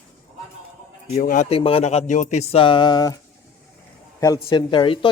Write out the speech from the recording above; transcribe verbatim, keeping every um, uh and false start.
Yung ating mga naka-duty sa health center. Ito.